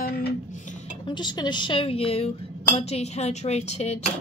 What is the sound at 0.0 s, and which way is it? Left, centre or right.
Dishes, left.